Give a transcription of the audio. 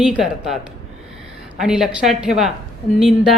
करतात. आणि लक्षात ठेवा, निंदा.